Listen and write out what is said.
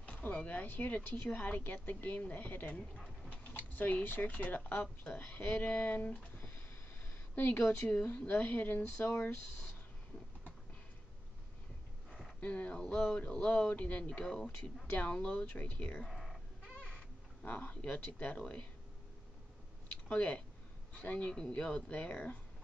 Hello guys, here to teach you how to get the game The Hidden. So you search it up, The Hidden, then you go to The Hidden Source, and then it'll load, and then you go to downloads right here. You gotta take that away. Okay, so then you can go there.